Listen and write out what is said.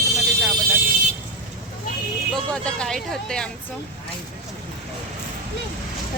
मध्ये जावं लागेल. बघू आता काय ठरतंय आमचं.